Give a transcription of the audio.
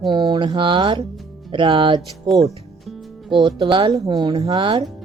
Honhar, Rajkot. Kotwal Honhar.